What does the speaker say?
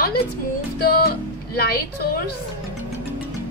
Now let's move the light source.